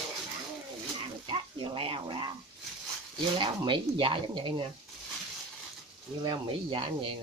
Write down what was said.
Mình cắt dưa leo ra, dưa leo Mỹ dài giống vậy nè, dưa leo Mỹ dài giống vậy nè.